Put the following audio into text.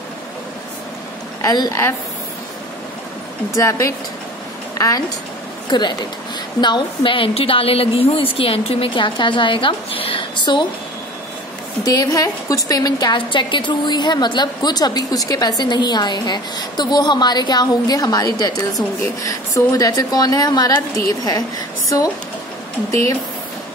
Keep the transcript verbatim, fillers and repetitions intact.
L F debit and credit. Now मैं entry डालने लगी हूँ, इसकी एंट्री में क्या क्या जाएगा। सो, देव है, कुछ payment cash cheque के थ्रू हुई है, मतलब कुछ अभी कुछ के पैसे नहीं आए हैं, तो वो हमारे क्या होंगे, हमारे डेटर्स होंगे। सो, डेटर कौन है हमारा, देव है। सो, देव।